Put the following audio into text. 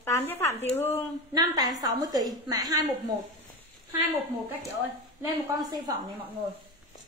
8 cho Phạm Thị Hương. 58 60 kg, mã 211. 211 các chị ơi. Lên một con siêu phẩm này mọi người.